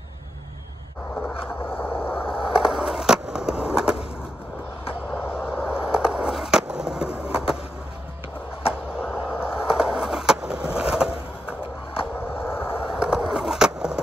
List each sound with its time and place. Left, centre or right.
1.6 s vehicle: left
2.5 s skateboard: centre
5.3 s skateboard: centre
8.9 s a sound: centre
9.4 s skateboard: centre
12.4 s vehicle: left
12.8 s skateboard: centre